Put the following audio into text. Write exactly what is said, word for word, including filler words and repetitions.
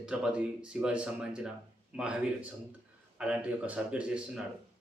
ఛత్రపతి శివాజీ సంబంధించిన మహావీర్ అలాంటి ఒక సబ్జెక్ట్ చేస్తున్నాడు.